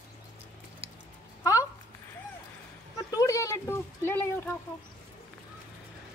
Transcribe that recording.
खाओ। वो टूट जाए लड्डू, ले ले, उठाओ, खाओ।